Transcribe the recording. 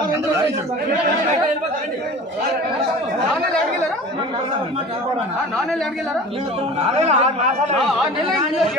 నాన్నలు ఎక్కడికి వెళ్ళారా? 6 నెలలు.